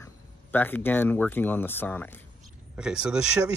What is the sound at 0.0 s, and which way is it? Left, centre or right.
Speech, centre.